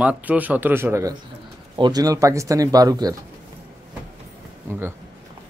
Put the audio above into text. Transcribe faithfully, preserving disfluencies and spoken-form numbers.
মাত্র সতেরোশো টাকা, অরিজিনাল পাকিস্তানি বারুকের। ওকে।